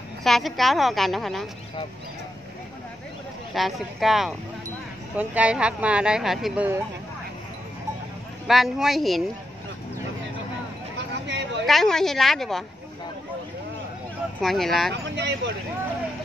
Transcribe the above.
39เท่ากันนะคะเนาะ ครับ 39สนใจทักมาได้ค่ะที่เบอร์ค่ะ บ้านห้วยหิน ใกล้ห้วยหินลาดอยู่บ่ ห้วยหินลาด